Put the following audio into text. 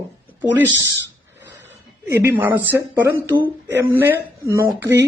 Police એ બી માણસ છે, પરંતુ એમને નોકરી.